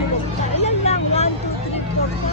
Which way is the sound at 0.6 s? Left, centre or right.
Centre.